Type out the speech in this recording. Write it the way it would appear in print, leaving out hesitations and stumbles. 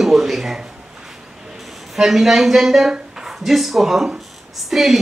बोलते हैं, feminine gender, जिसको हम स्त्रीलिंग।